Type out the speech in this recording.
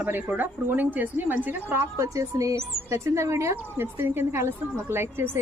మరి కూడా ప్రూనింగ్ చేసి మంచిగా క్రాప్ వచ్చేసి. నచ్చిందా వీడియో? నచ్చితే ఇంకెందుకు ఆలస్యం, ఒక లైక్ చేసి.